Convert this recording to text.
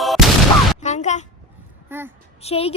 Kanka. Şey.